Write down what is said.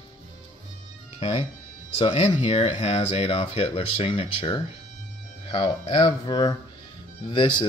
Okay, so in here it has Adolf Hitler's signature. However, this